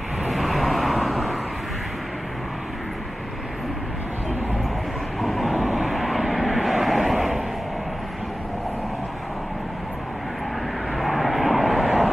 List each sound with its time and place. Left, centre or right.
0.2 s vehicle: centre
5.2 s vehicle: centre
11.0 s vehicle: centre